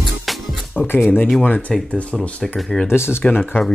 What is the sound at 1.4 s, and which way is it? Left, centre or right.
Speech, left.